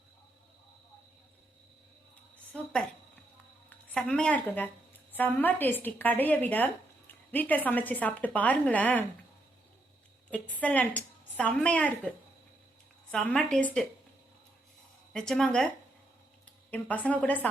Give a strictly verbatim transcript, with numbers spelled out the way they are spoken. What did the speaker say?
Super, செம்மையாக இருக்குங்க. செம்ம டேஸ்டி. கடையை விட வீட்டில் சமைச்சு சாப்பிட்டு பாருங்களேன். எக்ஸலண்ட், செம்மையாக இருக்குது, செம்ம டேஸ்ட்டு. நிஜமாங்க என் பசங்க கூட.